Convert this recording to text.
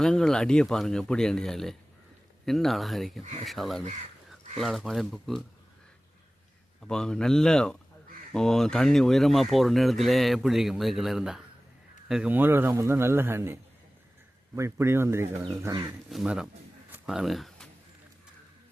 மரங்கள் அடியை பாருங்கள் எப்படி அடிச்சாலே என்ன அழகாக இருக்கும். மாஷா அல்லாஹ், அல்லாஹ்வோட படைப்புக்கு. அப்போ நல்ல தண்ணி உயரமாக போகிற நேரத்தில் எப்படி இருக்கும் இதுக்குள்ள இருந்தால். அதுக்கு மூலவர் தான் நல்ல தண்ணி. இப்போ இப்படியும் வந்திருக்கிறாங்க தண்ணி மரம் பாருங்க.